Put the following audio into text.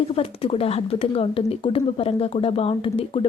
పరిస్థితి కూడా అద్భుతంగా ఉంటుంది. కుటుంబ పరంగా కూడా బాగుంటుంది. కుటుంబ